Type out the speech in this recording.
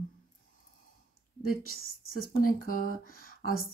Deci să spunem că